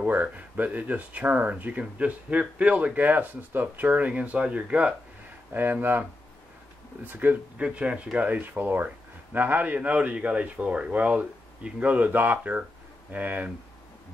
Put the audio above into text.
Where, but it just churns. You can just feel the gas and stuff churning inside your gut, and it's a good chance you got H. pylori. Now, how do you know that you got H. pylori? Well, you can go to a doctor and